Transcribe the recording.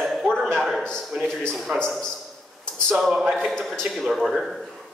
Order matters when introducing concepts. So I picked a particular order.